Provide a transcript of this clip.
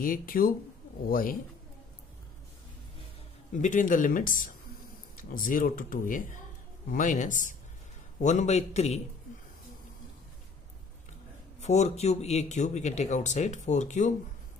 A cube y between the limits 0 to 2a minus 1 by 3 4 cube a cube we can take outside, 4 cube.